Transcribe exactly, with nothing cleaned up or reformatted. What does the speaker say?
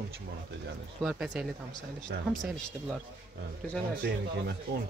on iki manata gəlir. Bunlar bəzəkli hamısı əl işi. Bəli. Hamısı əl işidir bunlar. Bəli. Gözəl Hamısı eyni qiymətdə on iki.